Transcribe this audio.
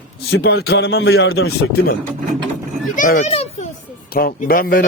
Süper kahraman ve yardım istek değil mi? Bir de Evet. Venom'sunuz siz. Tamam ben.